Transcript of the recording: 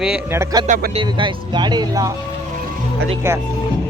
ನಡ್ಕಂತ ಬಂದೀವಿ ಗಾಯ್ಸ್, ಗಾಡಿ ಇಲ್ಲ ಅದಕ್ಕೆ.